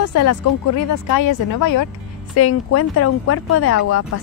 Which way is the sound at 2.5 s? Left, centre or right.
Left.